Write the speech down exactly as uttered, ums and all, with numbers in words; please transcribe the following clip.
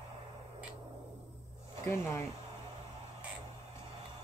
Good night.